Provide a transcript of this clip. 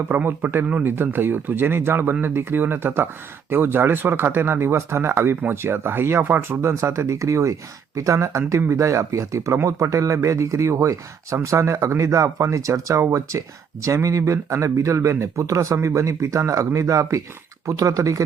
પ્રમોદ પટેલનું નિધન થયું હતું, જેની જાણ બંને દીકરીઓને થતાં તેઓ ઝાડેશ્વર ખાતેના નિવાસસ્થાને આવી પહોંચ્યા હતા. હૈયાફાટ રુદન સાથે દીકરીઓએ પિતાને અંતિમ વિદાય આપી હતી. પ્રમોદ પટેલને બે દીકરીઓ હોય સ્મશાને અગ્નિદાહ આપવાની ચર્ચાઓ વચ્ચે જૈમિનીબેન અને બિરલબેને પુત્ર સમી બની પિતાને અગ્નિદાહ આપી પુત્ર તરીકે.